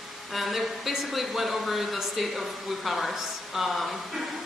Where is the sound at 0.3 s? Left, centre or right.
Centre.